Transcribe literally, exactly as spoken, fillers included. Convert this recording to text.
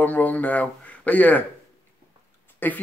Wrong now. But yeah, if you